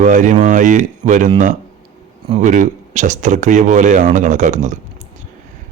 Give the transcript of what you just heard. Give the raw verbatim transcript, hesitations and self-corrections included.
അനിവാര്യമായി വരുന്ന ഒരു ശസ്ത്രക്രിയ പോലെയാണ് കണക്കാക്കുന്നത്.